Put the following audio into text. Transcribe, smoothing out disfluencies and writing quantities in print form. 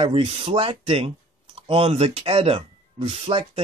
Reflecting on the Kedem, reflecting.